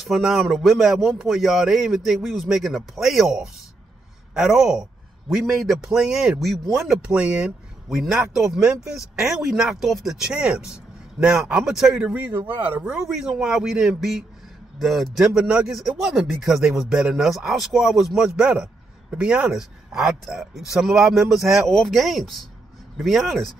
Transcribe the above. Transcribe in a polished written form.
Phenomenal. Remember, at one point, y'all, they didn't even think we was making the playoffs at all. We made the play-in. We won the play-in. We knocked off Memphis, and we knocked off the champs. Now, I'm going to tell you the reason why. The real reason why we didn't beat the Denver Nuggets, it wasn't because they was better than us. Our squad was much better, to be honest. Some of our members had off games, to be honest.